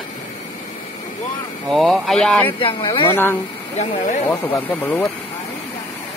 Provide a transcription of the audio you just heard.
Oh, ayaan Yang lele. Menang. Yang lele. Oh, sugan teh belut.